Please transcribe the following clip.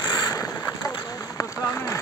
Пацаны.